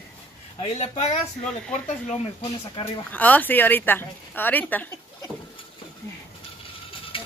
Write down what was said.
Ahí le pagas, luego le cortas y luego me pones acá arriba. Oh, sí, ahorita. Ahorita.